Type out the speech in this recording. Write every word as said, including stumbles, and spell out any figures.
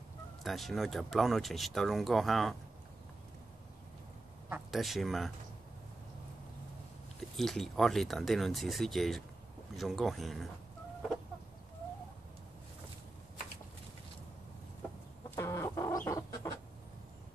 但是nó cho bao nó chỉ tao rong có ha，但是嘛，一里二里当地人只是这rong có hình。